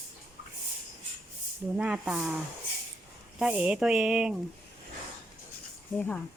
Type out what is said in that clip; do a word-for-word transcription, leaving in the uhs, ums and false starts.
ดูหน้าตา จ้าเอ๋ตัวเอง นี่ค่ะ